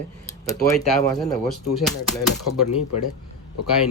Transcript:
તો તોય તે આમાં છે ને વસ્તુ છે ને એટલે એને ખબર નહીં પડે. તો કાંઈ.